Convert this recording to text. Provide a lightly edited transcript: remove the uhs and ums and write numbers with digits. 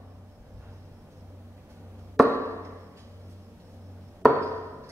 (no speech)